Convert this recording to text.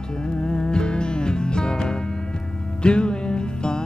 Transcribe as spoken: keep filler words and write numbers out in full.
Mountains are doing fine.